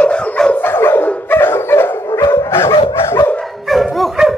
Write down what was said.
Ух.